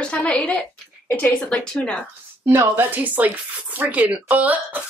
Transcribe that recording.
First time I ate it, it tasted like tuna. No, that tastes like freaking.